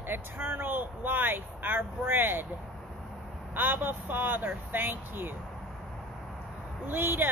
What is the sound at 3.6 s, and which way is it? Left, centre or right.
Speech, right.